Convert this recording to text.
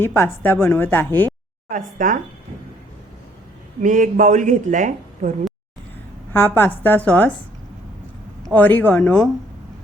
मी pasta बनवत आहे. Pasta मी एक बाउल घेतला आहे भरून. हा pasta sauce, oregano.